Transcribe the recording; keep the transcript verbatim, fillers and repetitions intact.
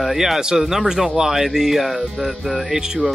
Uh, yeah, so the numbers don't lie. The, uh, the, the H two O.